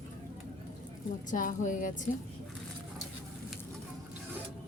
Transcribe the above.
আমার চা হয়ে গেছে।